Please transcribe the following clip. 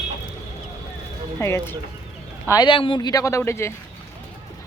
হয়ে গেছে। আয় দেখ মুরগিটা কথা উঠেছে।